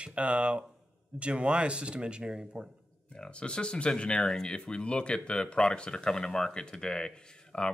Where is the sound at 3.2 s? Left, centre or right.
Left.